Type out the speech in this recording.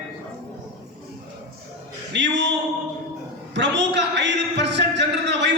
ನೀವು ಪ್ರಮುಖ 5% ಜನರನ್ನ.